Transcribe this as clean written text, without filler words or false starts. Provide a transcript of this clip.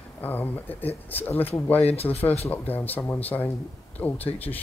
It's a little way into the first lockdown, someone saying all teachers